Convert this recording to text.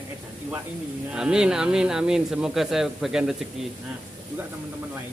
Edan Iwak ini. Nah. Amin, amin, amin. Semoga saya bagian rezeki. Nah, juga teman-teman lain.